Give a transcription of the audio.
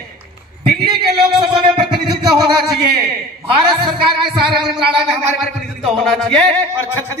दिल्ली के लोकसभा में प्रतिनिधित्व होना चाहिए, भारत सरकार के सारे मंत्रालय में हमारे प्रतिनिधित्व होना चाहिए और।